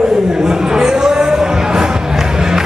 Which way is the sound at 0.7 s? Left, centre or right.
Right.